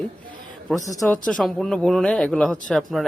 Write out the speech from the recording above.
প্রসেসটা হচ্ছে সম্পূর্ণ বুননে, এগুলো হচ্ছে আপনার।